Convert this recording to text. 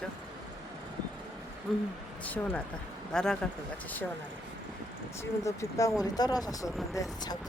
시원하다. 날아갈 것 같이 시원하네. 지금도 빗방울이 떨어졌었는데 잠깐.